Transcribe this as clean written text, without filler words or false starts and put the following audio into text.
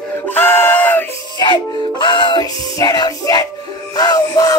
Oh shit! Oh shit! Oh shit! Oh.